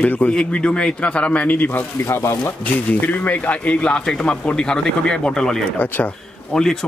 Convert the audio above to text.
बिल्कुल। एक वीडियो में इतना सारा मैं नहीं दिखा पाऊंगा। जी जी। फिर भी मैं एक लास्ट आइटम आपको दिखा रहा हूँ। देखो भैया बॉटल वाली आइटम। अच्छा। ओनली एक सौ।